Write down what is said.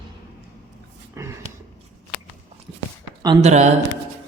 ಅಂದ್ರೆ.